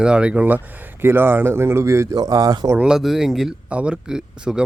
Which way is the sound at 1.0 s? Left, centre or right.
Right.